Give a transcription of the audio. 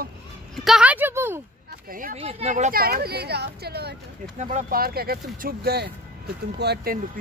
कहाँ छुपूं? कहीं भी, इतना बड़ा पार्क है, चलो इतना बड़ा पार्क है, अगर तुम छुप गए तो तुमको आज 10 रुपीज।